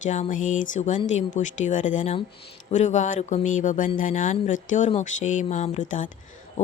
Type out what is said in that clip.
यजामहे सुगन्धिं पुष्टिवर्धनम् उर्वारुकमिव बन्धनान् मृत्योर्मोक्षे मामृतात्.